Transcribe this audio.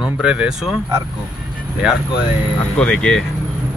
Nombre de eso? Arco. De arco. ¿Arco de qué?